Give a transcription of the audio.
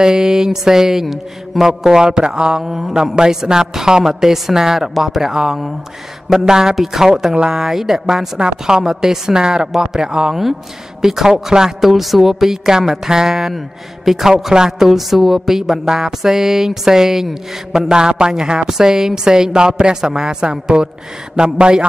ងផ្សេងមកគាល់ព្រះអង្គ ដើម្បីស្ដាប់ធម្មទេសនារបស់ព្រះអង្គ។ បណ្ដាភិក្ខុទាំងឡាយដែលបានស្ដាប់ធម្មទេសនារបស់ព្រះអង្គ ភិក្ខុខ្លះទូលសួរពីកម្មដ្ឋាន ភិក្ខុខ្លះទូលសួរពីបណ្ដាផ្សេងផ្សេង បណ្ដាបញ្ហាផ្សេងផ្សេងដល់ព្រះសម្មាសម្ពុទ្ធ ដើម្បី